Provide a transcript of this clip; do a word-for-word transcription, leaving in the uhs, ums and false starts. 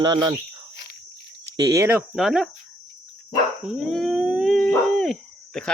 นอนนอน เอ๋เร็วนอนเร็ว เอ๊ะ